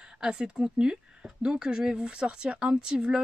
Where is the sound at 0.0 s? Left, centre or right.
Right.